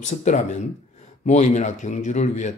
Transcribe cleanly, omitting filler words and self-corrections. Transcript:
없었더라면 모임이나 경주를 위해